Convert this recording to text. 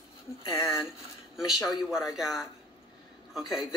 And let me show you what I got. Okay,